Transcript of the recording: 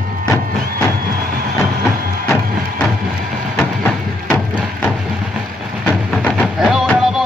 E ora la